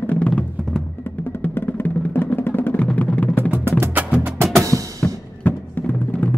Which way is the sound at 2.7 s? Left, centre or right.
Left.